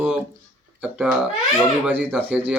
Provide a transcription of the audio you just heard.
একটা লবিবাজি থাকে যে।